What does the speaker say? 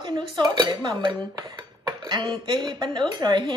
Cái nước sốt để mà mình ăn cái bánh ướt rồi ha.